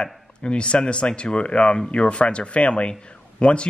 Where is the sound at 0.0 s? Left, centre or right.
Left.